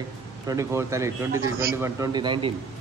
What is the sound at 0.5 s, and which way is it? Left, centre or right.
Speech, centre.